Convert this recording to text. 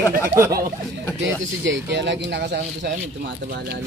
Kaya ito si Jay, kaya laging nakasama to sa amin, tumataba lalo.